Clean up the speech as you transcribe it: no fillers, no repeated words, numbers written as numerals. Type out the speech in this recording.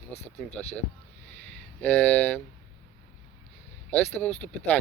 W ostatnim czasie. A jest to po prostu pytanie.